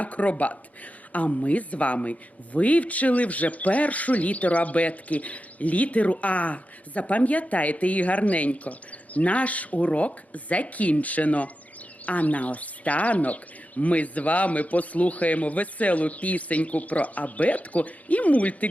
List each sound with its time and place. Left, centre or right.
0.0 s speech: left